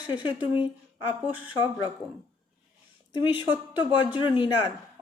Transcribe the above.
শেষে তুমি আপোষ সব রকম। তুমি সত্য বজ্র নিনাদ।